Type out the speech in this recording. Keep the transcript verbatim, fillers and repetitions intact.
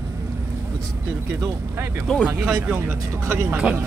映ってるけど、カイピョンがちょっと影になる。